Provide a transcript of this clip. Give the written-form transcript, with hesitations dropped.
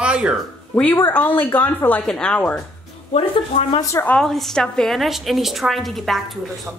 We were only gone for like an hour. What if the pond monster, all his stuff vanished and he's trying to get back to it or something?